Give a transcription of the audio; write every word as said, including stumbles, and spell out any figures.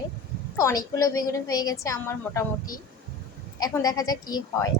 তো অনেকগুলো বেগুনি হয়ে গেছে আমার মোটামুটি। এখন দেখা যাক কী হয়।